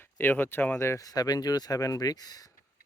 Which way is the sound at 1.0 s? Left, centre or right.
Left.